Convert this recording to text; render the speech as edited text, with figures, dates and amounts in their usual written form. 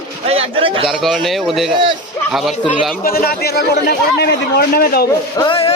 যার কারণে ওদের আবার তুললাম। নেমে দাও।